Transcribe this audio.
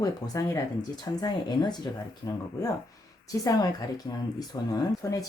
보상이라든지 천상의 에너지를 가리키는 거고요. 지상을 가리키는 이 손은 손의